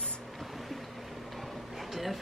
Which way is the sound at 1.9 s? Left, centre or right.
Centre.